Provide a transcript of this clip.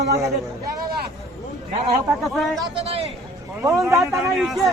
हो का कसं आहे? पळून जाताना विषय.